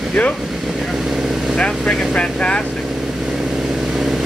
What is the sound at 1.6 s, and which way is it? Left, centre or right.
Speech, centre.